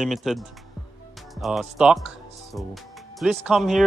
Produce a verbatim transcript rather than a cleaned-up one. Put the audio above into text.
Limited uh, stock. So please come here.